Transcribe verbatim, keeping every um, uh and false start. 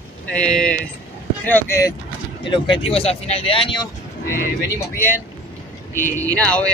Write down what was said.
Eh, creo que el objetivo es a final de año, eh, venimos bien y, y nada, obviamente.